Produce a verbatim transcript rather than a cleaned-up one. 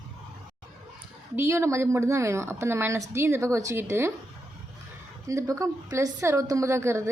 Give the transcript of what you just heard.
டியோட மதிப்பு மட்டும் தான் வேணும். அப்போ இந்த மைனஸ் டி இந்த பக்கம் வச்சுக்கிட்டு இந்த பக்கம் ப்ளஸ் அறுபத்தொம்பதாக்கிறது.